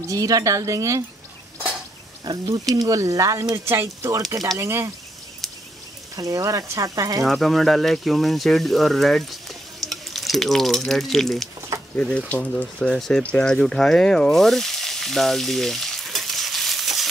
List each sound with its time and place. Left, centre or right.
0.1 s speech: right
2.7 s speech: right
4.3 s speech: right
6.1 s speech: right
7.2 s speech: centre
12.0 s speech: centre